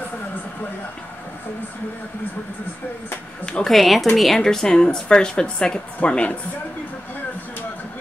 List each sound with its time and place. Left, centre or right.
3.6 s a woman's voice: centre; by 6.3 s left